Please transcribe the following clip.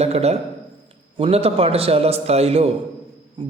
నిలకడ, ఉన్నత పాఠశాల స్థాయిలో.